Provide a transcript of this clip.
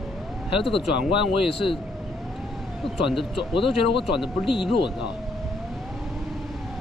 还有这个转弯，我也是转，我都觉得我转的不利落，你知道。